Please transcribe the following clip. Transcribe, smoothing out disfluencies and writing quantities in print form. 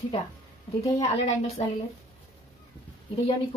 theta. तिथे हे allied angles झालेले आहेत. इथे एन.